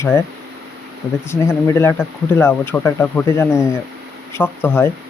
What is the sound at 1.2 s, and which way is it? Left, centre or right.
Speech, centre.